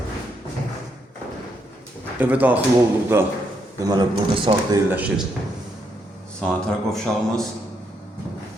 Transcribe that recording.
Evə daxil olduqda, deməli, burada sağda yerləşir sanitar qovşağımız.